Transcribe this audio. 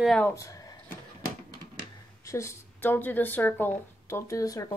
It out. Just don't do the circle. Don't do the circle.